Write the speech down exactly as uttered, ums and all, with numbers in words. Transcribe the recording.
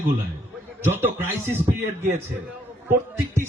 গুলায় যত crisis period গিয়েছে, প্রত্যেকটি।